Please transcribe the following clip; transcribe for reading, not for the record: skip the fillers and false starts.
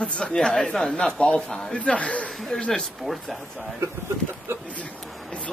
outside. Yeah, it's not ball time. It's not, there's no sports outside. It's